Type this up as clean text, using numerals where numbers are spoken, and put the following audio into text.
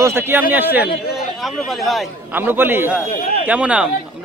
অবস্থা কি আম নিয়ে আসছেন? আম্রপালি ভাই। আম্রপালি কেমন আম?